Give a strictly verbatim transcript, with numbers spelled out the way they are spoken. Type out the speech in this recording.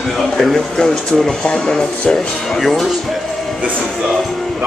And this goes to an apartment upstairs? Yours? This is uh.